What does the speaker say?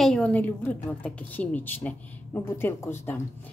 Я його не люблю, воно таке хімічне. Ну, бутилку здам.